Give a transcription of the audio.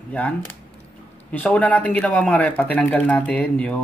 Yan. Yung sa una natin ginawa mga repa, tinanggal natin yung